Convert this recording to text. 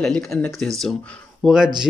عليك انك تهزهم وغتجي.